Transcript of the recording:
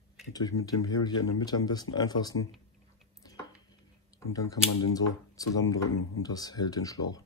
Natürlich mit dem Hebel hier in der Mitte am besten, einfachsten. Und dann kann man den so zusammendrücken und das hält den Schlauch.